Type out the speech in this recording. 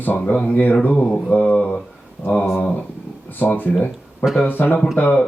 Song, ಹಾಗೆ ಎರಡು songs ಇದೆ. ಬಟ್ ಸಣ್ಣ ಪುಟ್ಟ.